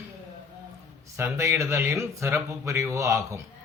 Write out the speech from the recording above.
சந்தையிடுதலின் சிறப்பு பிரிவு ஆகும்.